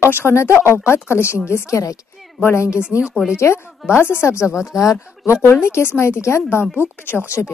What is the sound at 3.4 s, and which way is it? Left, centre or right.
Speech, left.